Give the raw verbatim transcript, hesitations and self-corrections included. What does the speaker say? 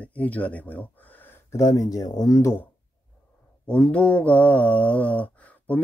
해줘야 되고요. 그 다음에 이제 온도, 온도가 보면.